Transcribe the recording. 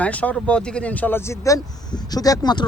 সর্বদিকে ইনশাল্লাহ জিতবেন, শুধু একমাত্র।